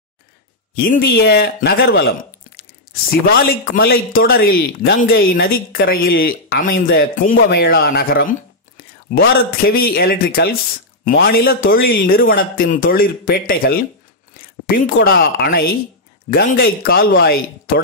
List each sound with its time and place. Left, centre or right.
0.7 s speech: left
15.0 s speech: left